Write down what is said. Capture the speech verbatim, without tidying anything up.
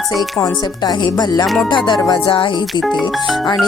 एक कॉन्सेप्ट आहे. भल्ला मोठा दरवाजा आहे तिथे आणि.